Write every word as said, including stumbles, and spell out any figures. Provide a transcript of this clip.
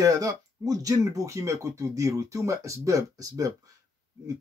هذا، وتجنبوا كيما كنتوا ديروا نتوما أسباب أسباب.